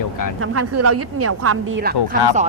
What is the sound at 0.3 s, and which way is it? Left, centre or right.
Speech, right.